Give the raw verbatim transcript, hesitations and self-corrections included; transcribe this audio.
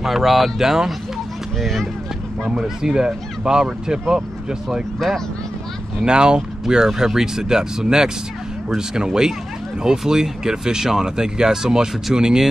My rod down, and I'm gonna see that bobber tip up just like that. And now we are have reached the depth. So next, we're just gonna wait and hopefully get a fish on. I thank you guys so much for tuning in.